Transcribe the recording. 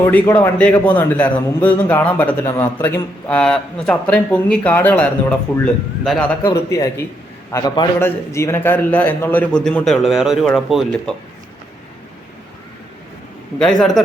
റോഡിൽ കൂടെ വണ്ടിയൊക്കെ പോകുന്ന കണ്ടില്ലായിരുന്നു. മുമ്പ് ഇതൊന്നും കാണാൻ പറ്റത്തില്ലായിരുന്നു. അത്രയ്ക്കും എന്ന് വെച്ചാൽ അത്രയും പൊങ്ങി കാടുകളായിരുന്നു ഇവിടെ ഫുള്ള്. എന്തായാലും അതൊക്കെ വൃത്തിയാക്കി. അകപ്പാട് ഇവിടെ ജീവനക്കാരില്ല എന്നുള്ളൊരു ബുദ്ധിമുട്ടേ ഉള്ളൂ, വേറെ ഒരു കുഴപ്പവും ഇല്ല ഇപ്പം. ഗൈസ്, അടുത്ത